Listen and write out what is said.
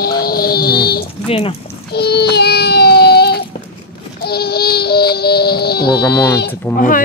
Vino. Boga, molim te, pomozi. Aha.